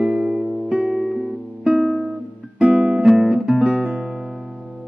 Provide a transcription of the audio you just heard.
(no speech)